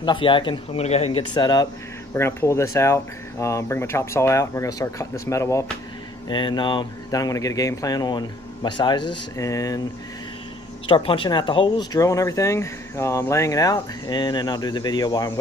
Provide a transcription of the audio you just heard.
Enough yakking. I'm gonna go ahead and get set up. We're gonna pull this out, bring my chop saw out, and we're gonna start cutting this metal up. And then I'm gonna get a game plan on my sizes and start punching out the holes, drilling everything, laying it out, and then I'll do the video while I'm